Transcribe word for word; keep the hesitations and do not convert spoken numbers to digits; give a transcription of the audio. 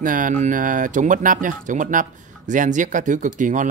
chống mất nắp nhá, chống mất nắp, gen giếc các thứ cực kỳ ngon.